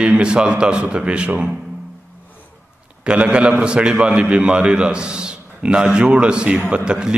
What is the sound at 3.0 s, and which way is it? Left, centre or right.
A man's voice, centre.